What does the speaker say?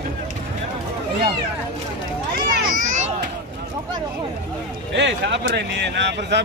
ஏய் சாப்பிட்றேன் நீ, நான் அப்புறம்.